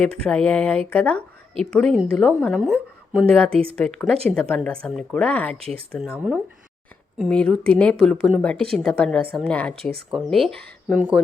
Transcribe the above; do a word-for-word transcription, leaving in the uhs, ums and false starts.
Fry అయ్యాయి కదా, ఇప్పుడు ఇందులో మనము ముందుగా తీసి పెట్టుకున్న చింతపండు రసంని కూడా యాడ్ చేస్తున్నాము. మీరు తినే పులుపుని బట్టి చింతపండు రసంని యాడ్ చేసుకోండి. మేము.